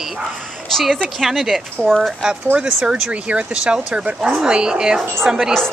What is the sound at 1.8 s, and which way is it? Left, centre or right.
Speech, centre.